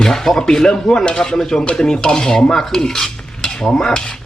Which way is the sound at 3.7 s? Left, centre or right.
Left.